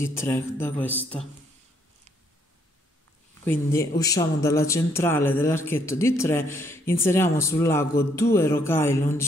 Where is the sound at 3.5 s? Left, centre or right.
Centre.